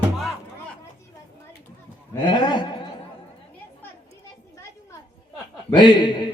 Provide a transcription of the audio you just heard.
હે ભાઈ?